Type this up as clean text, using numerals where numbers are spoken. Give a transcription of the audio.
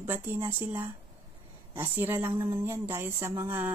Bati na sila. Nasira lang naman yan dahil sa mga